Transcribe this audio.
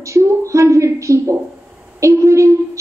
200 people, including